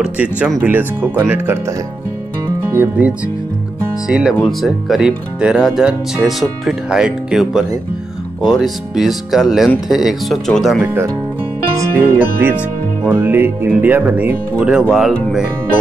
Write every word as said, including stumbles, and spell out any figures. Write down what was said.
और चिचम विलेज को कनेक्ट करता है। ये ब्रिज सी लेवल से करीब तेरह हज़ार छह सौ फीट हाइट के ऊपर है और इस ब्रिज का लेंथ है एक सौ चौदह मीटर। इसलिए ये ब्रिज ओनली इंडिया में नहीं, पूरे वर्ल्ड में।